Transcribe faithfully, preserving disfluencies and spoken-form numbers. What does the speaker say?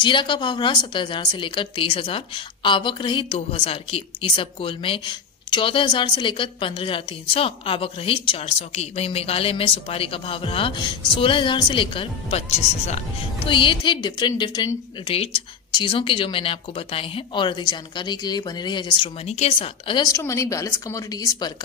जीरा का भाव रहा सत्रह हजार से लेकर तेईस हजार, आवक रही दो हजार की। इसबगोल में चौदह हजार से लेकर पंद्रह हजार तीन सौ, आवक रही चार सौ की। वहीं मेघालय में सुपारी का भाव रहा सोलह हजार से लेकर पच्चीस हजार। तो ये थे different different rates चीज़ों के जो मैंने आपको बताए हैं। और अधिक जानकारी के लिए बने रहिए अजस्ट्रो मनी के साथ। अजस्ट्रो मनी बयालीस कमोडिटीज पर।